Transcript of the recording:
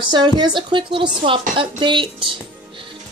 So here's a quick little swap update.